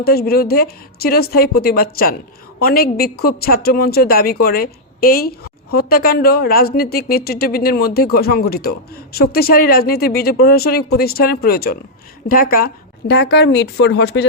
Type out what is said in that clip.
সন্ত্রাস বিরুদ্ধে চিরস্থায়ী প্রতিবাদ চান। অনেক বিক্ষোভ ছাত্রমঞ্চ দাবি করে এই হত্যাকাণ্ড রাজনৈতিক নেতৃত্ববৃন্দের মধ্যে সংঘটিত। শক্তিশালী রাজনীতিবিদ ও প্রশাসনিক প্রতিষ্ঠানের প্রয়োজন। ঢাকার মিটফোর্ড হসপিটাল।